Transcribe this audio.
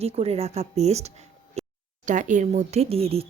করে রাখা পেস্টটা এর মধ্যে দিয়ে দিচ্ছি।